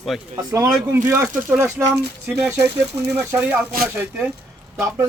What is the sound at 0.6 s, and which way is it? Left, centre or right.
Speech, right.